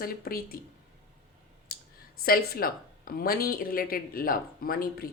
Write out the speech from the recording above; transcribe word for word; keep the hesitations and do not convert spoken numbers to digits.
Preeti, self love, money related love, money Preeti.